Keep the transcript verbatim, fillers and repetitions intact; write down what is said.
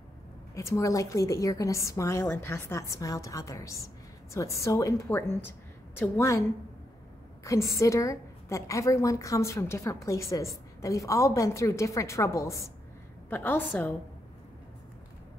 It's more likely that you're gonna smile and pass that smile to others. So it's so important to, one, consider that everyone comes from different places, that we've all been through different troubles, but also